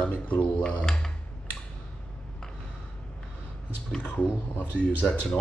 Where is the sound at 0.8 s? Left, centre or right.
Centre.